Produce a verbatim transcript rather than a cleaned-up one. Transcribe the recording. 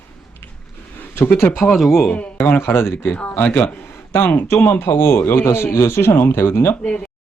저 끝을 파가지고 네. 배관을 갈아드릴게. 아, 아, 그러니까 땅 조금만 파고 여기다 네. 쑤, 쑤셔 넣으면 되거든요. 네네.